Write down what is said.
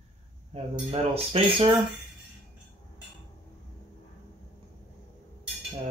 I have the metal spacer.